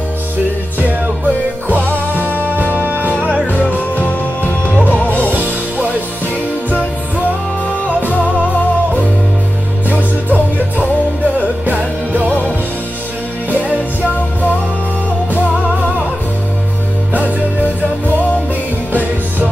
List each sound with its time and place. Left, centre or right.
0.7 s music: right
3.5 s music: left
5.3 s music: right
9.9 s music: left